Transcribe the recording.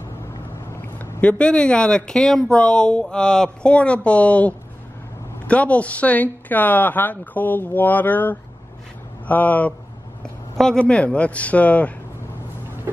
You're bidding on a Cambro portable double sink, hot and cold water. Plug them in. Let's.